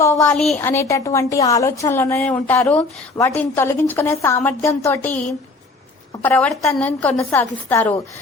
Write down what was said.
అనేటటువంటి ఆలోచనలోనే ఉంటారు. వాటిని తొలగించుకునే సామర్థ్యంతో ప్రవర్తనను కొనసాగిస్తారు.